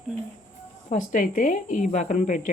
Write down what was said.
First అయితే ఈ buckram పెట్టే.